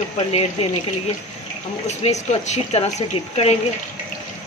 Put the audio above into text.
ऊपर लेयर देने के लिए हम उसमें इसको अच्छी तरह से डिप करेंगे।